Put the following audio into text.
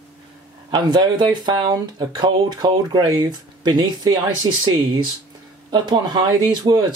And though they found a cold, cold grave beneath the icy seas, up on high these words